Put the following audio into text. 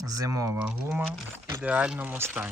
Зимова гума в ідеальному стані.